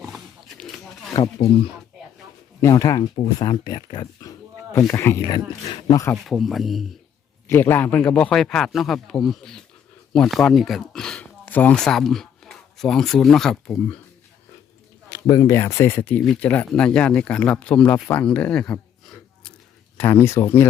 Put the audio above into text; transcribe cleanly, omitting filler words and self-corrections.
ครับผม แนวทางปู่38ก็เพิ่นก็ให้แล้วเนาะครับ ผมอันเรียกล่างเพิ่นก็บ่ค่อยพลาดเนาะครับ ผมงวดก่อนนี่ก็2320เนาะครับ ผม เบิ่งแบบใส่สติวิจารณญาณในการรับชมรับฟังเด้อครับ ถ้ามีโศกมี